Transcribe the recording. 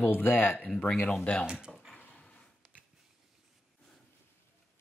That and bring it on down.